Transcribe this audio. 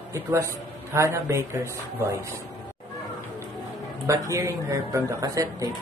It was Hannah Baker's voice. But hearing her from the cassette tape,